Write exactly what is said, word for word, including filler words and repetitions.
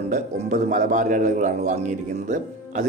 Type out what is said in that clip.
ഒമ്പത് മലബാറി ആടുകളാണ് വാങ്ങിയിരിക്കുന്നത്. അതിൽ.